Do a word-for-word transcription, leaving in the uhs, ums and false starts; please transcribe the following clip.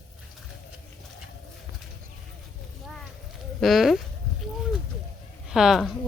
হুম, হ্যাঁ।